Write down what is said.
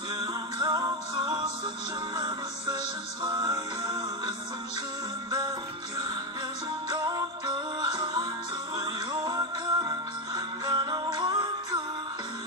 Yeah, I'm down to switching my positions for you. There's some shit that you usually don't do. But you are kinda want to.